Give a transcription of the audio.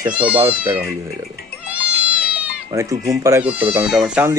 সহ 1200 টাকা হলে হয়ে যাবে। মানে একটু ঘুম পাড়ায় করতে হবে, কারণ এটা আমার চান্দি।